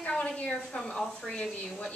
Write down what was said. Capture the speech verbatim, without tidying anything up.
I want to hear from all three of you what.